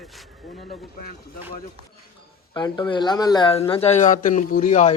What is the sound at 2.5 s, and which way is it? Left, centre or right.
Speech, centre.